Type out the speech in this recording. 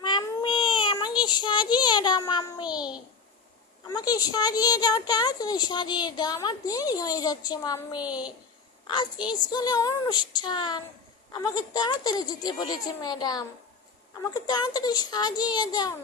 Mummy, আমাকে সাজিয়ে দাও। মাম্মি, আমাকে সাজিয়ে দাও, তাড়াতাড়ি সাজিয়ে দাও, আমার দেরি হয়ে যাচ্ছে। মাম্মি, আজকে স্কুলে অনুষ্ঠান, আমাকে তাড়াতাড়ি যেতে বলেছে ম্যাডাম, আমাকে তাড়াতাড়ি সাজিয়ে দাও।